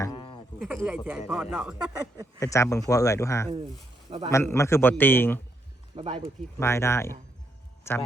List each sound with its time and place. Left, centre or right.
0.0 s a sound: centre
0.6 s speech: centre
2.4 s speech: centre
4.1 s speech: right
4.4 s speech: centre
6.0 s speech: right
6.6 s speech: centre